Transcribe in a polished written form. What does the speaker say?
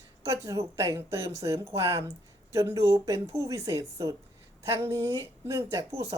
ก็จะถูกแต่งเติมเสริมความ จนดูเป็นผู้วิเศษสุด ทั้งนี้เนื่องจากผู้ส